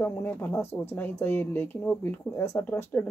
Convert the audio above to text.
कम उन्हें भला सोचना ही चाहिए, लेकिन वो बिल्कुल ऐसा ट्रस्टेड।